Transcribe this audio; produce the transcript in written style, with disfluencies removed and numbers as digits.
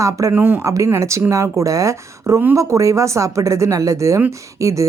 சாப்பிடணும் அப்படின்னு நினச்சிங்கன்னா கூட ரொம்ப குறைவாக சாப்பிட்றது நல்லது. இது.